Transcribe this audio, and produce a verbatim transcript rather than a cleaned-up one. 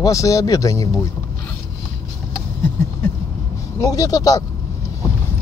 У вас и обеда не будет. Ну, где-то так.